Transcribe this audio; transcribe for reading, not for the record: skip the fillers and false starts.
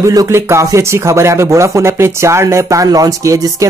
सभी लोग के लिए काफी अच्छी खबर है। यहाँ पे वोडाफोन ने अपने 4 नए प्लान लॉन्च किए, जिसके